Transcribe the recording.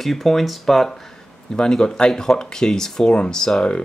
Cuepoints, but you've only got 8 hotkeys for them, so